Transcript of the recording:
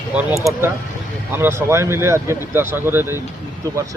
কর্মকর্তা, আমরা সবাই মিলে আজকে বিদ্যাসাগরের এই মৃত্যুবার্ষিকী।